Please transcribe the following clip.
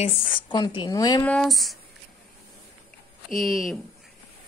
Continuemos y